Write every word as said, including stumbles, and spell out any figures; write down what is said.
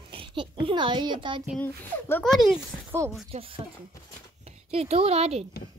No, you're touching. Look what his foot was just touching. Just do what I did.